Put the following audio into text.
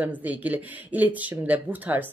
ilgili iletişimde bu tarz.